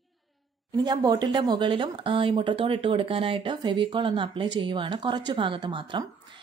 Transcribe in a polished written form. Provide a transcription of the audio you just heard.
ഇനി ഞാൻ ബോട്ടിലിന്റെ മുകളിലും ഈ മുട്ടത്തോട് ഇട്ട് കൊടുക്കാനായിട്ട് ഫെവിക്കോൾ ഒന്ന് അപ്ലൈ ചെയ്യുവാണ്, കുറച്ച് ഭാഗത്ത് മാത്രം.